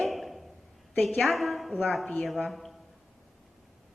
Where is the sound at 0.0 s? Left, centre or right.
Centre.